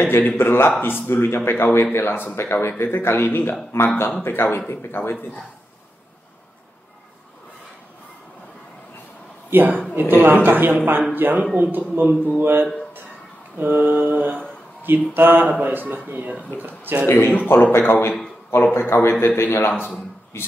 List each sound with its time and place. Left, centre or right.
0.0 s speech: left
9.5 s mantra: right
11.5 s a man's voice: right
12.4 s mantra: right
17.0 s speech: left